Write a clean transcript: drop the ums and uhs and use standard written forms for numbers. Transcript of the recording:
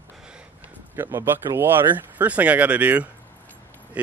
Got my bucket of water. First thing I gotta do